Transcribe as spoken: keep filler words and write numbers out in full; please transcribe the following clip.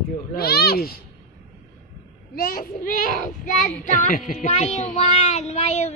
Tiup lah, wish. This is the dog. Why you want? Why you?